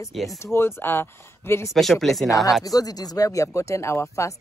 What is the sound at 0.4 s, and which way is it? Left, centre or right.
Speech, left.